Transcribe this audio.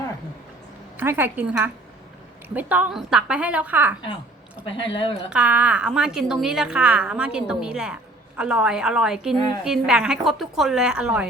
ให้ใครกินคะ ไม่ต้องตักไปให้แล้วค่ะ อ้าวเอาไปให้แล้วเหรอ ค่ะเอามากินตรงนี้แหละค่ะเอามากินตรงนี้แหละ อร่อย อร่อย กินกินแบ่งให้ครบทุกคนเลย อร่อย